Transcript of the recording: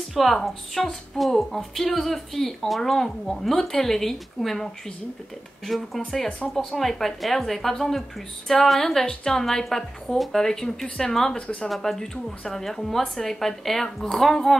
Histoire, en Sciences Po, en philosophie, en langue ou en hôtellerie, ou même en cuisine peut-être. Je vous conseille à 100% l'iPad Air, vous n'avez pas besoin de plus. Ça sert à rien d'acheter un iPad Pro avec une puce M1 parce que ça va pas du tout vous servir. Pour moi, c'est l'iPad Air grand grand.